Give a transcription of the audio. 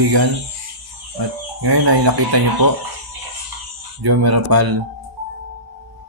Kaibigan. At ngayon ay nakita niyo po, Joe Mirapal.